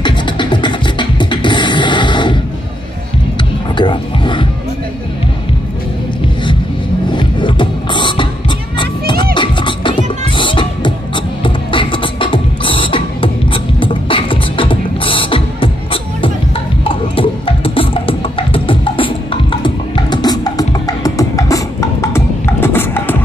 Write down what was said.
Okay.